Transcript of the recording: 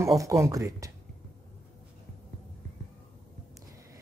Of concrete.